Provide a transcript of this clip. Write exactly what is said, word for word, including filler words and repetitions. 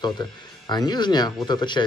А нижняя, вот эта часть,